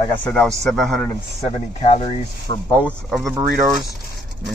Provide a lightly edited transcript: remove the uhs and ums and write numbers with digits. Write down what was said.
Like I said, that was 770 calories for both of the burritos. I'm